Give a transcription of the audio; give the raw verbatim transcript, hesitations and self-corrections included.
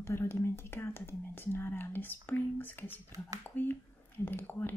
Però dimenticata di menzionare Alice Springs, che si trova qui ed è il cuore.